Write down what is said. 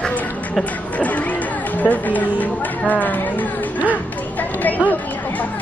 Sophie, hi.